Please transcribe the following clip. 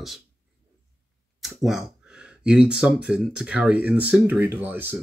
Well, you need something to carry incendiary devices.